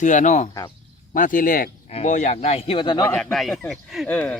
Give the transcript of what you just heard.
ทื่อเนาะ ครับ มาทีแรกบ่อยากได้ ว่าซั่นเนาะ บ่อยากได้ เออ